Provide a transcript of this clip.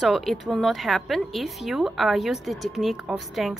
So it will not happen if you use the technique of strength.